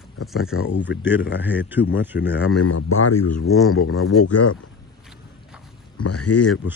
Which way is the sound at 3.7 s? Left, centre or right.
Left.